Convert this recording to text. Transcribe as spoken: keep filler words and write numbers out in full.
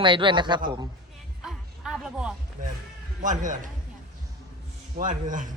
ในด้วยนะครับผม อาบระบอ แม่นว่านเหือน ว่านเหือน